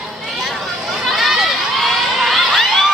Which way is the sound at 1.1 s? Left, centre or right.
Centre.